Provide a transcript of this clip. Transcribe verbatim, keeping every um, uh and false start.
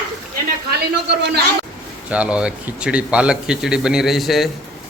એને ખાલી ન કરવાનું. ચાલો, હવે ખીચડી, પાલક ખીચડી બની રહી છે.